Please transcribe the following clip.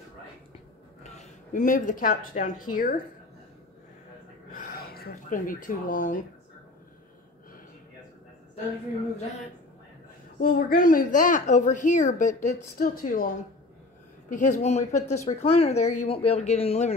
We moved the couch down here. So it's going to be too long. Don't you move that? Well, we're going to move that over here, but it's still too long. Because when we put this recliner there, you won't be able to get in the living room.